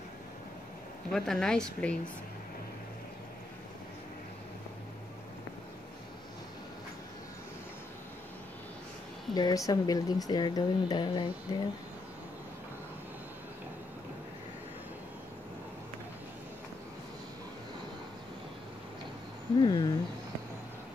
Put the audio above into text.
What a nice place. There are some buildings they are doing that right there.